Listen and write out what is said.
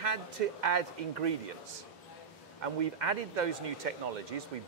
Had to add ingredients, and we've added those new technologies. We